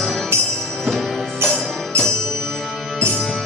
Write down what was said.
(no speech)